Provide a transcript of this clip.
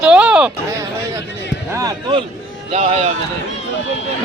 তো। হ্যাঁ, তোল। যা হয় হবে।